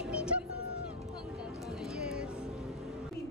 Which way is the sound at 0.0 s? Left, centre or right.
Centre.